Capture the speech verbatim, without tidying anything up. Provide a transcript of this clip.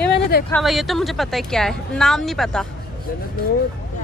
ये मैंने देखा हुआ, ये तो मुझे पता है क्या है, नाम नहीं पता।